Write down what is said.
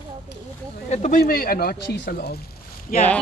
Ito ba yung may ano, cheese sa loob? Yeah.